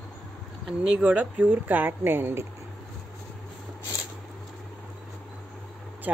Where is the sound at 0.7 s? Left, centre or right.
Centre; by 2.4 s right.